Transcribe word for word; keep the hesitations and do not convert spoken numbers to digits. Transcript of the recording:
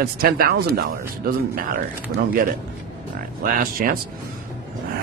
It's ten thousand dollars. It doesn't matter if we don't get it. All right, last chance.